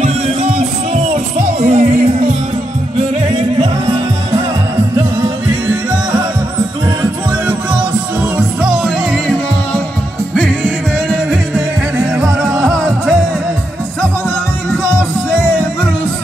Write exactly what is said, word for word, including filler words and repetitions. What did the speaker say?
Kosu što ima, rekla da mi daš tu tvoju kosu što ima. Vi mene, vi mene varate, samo da mi kose.